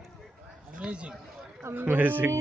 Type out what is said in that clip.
Amazing. Amazing.